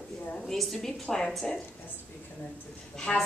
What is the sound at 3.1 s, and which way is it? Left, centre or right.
Speech, centre.